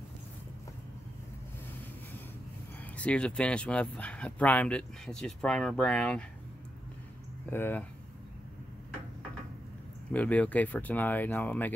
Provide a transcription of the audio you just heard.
So here's a finished one. I've primed it. It's just primer brown. It'll be okay for tonight. Now I'll make